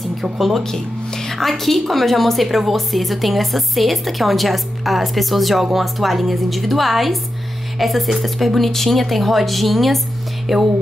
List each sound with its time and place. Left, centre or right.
0.2 s a woman's voice: centre